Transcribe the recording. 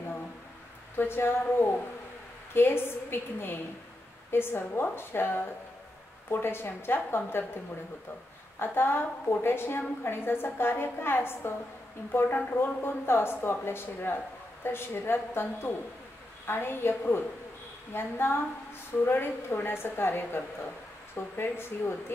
त्वचा रोग, केस पिकणे हे सर्व पोटॅशियमच्या कमतरतेमुळे होतं. आता पोटॅशियम खनिजाचं कार्य काय असतं, इम्पॉर्टंट रोल कोणता असतो आपल्या शरीरात? तर शरीरात तंतू आणि यकृत यांना सुरळीत ठेवण्याचं कार्य करतं. सो फ्रेंड्स, ही होती.